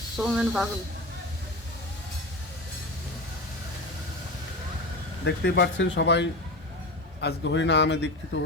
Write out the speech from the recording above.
সৌমেন পাগল। দেখতেই পাচ্ছেন সবাই আজকে হরিনামে দীক্ষিত।